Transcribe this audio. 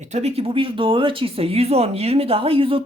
Tabii ki bu bir doğru açıysa 110, 20 daha 130.